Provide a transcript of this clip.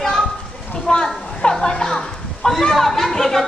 铁官，我知道，我知道。